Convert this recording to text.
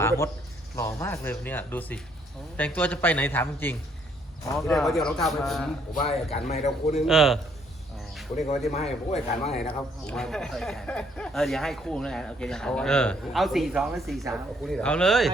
ป๋ามดหล่อมากเลยวันเนี่ยดูสิ แต่งตัวจะไปไหนถามจริง ที่แรกเขาจะเอารองเท้าไปผมว่าอาการไม่เราคู่นึง เออ คนนี้เขาที่มาให้ผมว่าอาการว่าไงนะครับผมว่า เออเดี๋ยวให้คู่แล้วกันโอเคเดี๋ยวหา เออ เอา42แล้ว43 เอาคู่นี้เหรอ เอาเลย